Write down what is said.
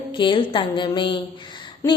கேள் தங்கமே. நீ.